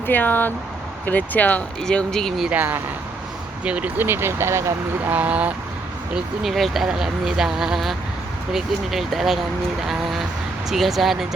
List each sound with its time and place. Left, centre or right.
0.1 s speech: left
1.8 s speech: centre
2.5 s speech: right
3.6 s speech: right
4.0 s speech: right
5.0 s speech: right
6.4 s speech: centre